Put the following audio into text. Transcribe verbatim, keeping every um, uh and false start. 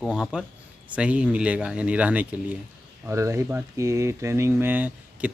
वहाँ पर सही मिलेगा, यानी रहने के लिए। और रही बात कि ट्रेनिंग में।